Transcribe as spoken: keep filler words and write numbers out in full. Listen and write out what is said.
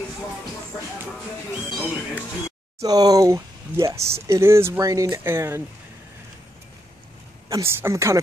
So, yes, it is raining, and I'm, I'm kind of